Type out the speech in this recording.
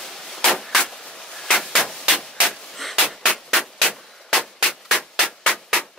(no speech)